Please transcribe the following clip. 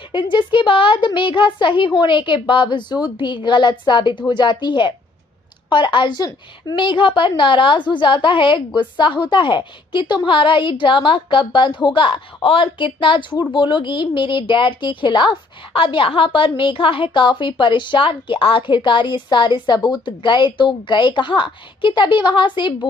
जिसके बाद मेघा सही होने के बावजूद भी गलत साबित हो जाती है और अर्जुन मेघा पर नाराज हो जाता है, गुस्सा होता है कि तुम्हारा ये ड्रामा कब बंद होगा और कितना झूठ बोलोगी मेरे डैड के खिलाफ। अब यहाँ पर मेघा है काफी परेशान कि आखिरकार ये सारे सबूत गए तो गए कहाँ, कि तभी वहां से।